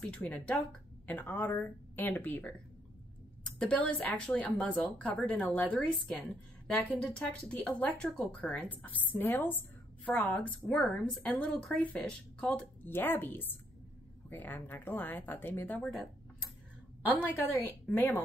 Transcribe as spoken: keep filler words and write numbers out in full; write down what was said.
Between a duck, an otter, and a beaver. The bill is actually a muzzle covered in a leathery skin that can detect the electrical currents of snails, frogs, worms, and little crayfish called yabbies. Okay, I'm not gonna lie, I thought they made that word up. Unlike other mammals,